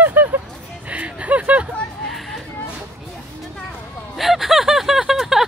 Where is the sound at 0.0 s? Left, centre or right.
Right.